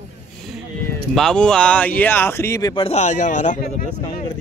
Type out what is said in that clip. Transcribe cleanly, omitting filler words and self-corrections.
बाबू ये आखिरी पेपर था आज हमारा।